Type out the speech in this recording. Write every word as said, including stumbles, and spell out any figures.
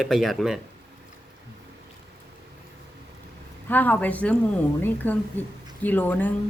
ประหยัดแม่ ถ้าเราไปซื้อหมูนี่เครื่องกิโลนึง